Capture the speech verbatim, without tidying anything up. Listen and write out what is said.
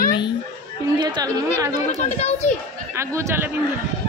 ପିନ୍ଧିଆ ଚାଲୁନୁ, ଆଗକୁ ଚାଲ, ଆଗକୁ ଚାଲେ ପିନ୍ଧିଆ।